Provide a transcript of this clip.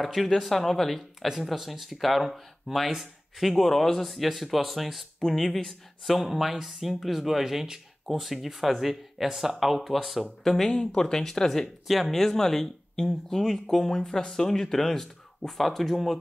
A partir dessa nova lei, as infrações ficaram mais rigorosas e as situações puníveis são mais simples do agente conseguir fazer essa autuação. Também é importante trazer que a mesma lei inclui como infração de trânsito o fato de um